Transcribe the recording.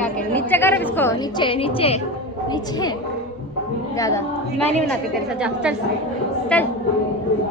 नीचे कर इसको, नीचे नीचे नीचे। ज्यादा मैं नहीं बनाती तेरे साथ, जा चल चल।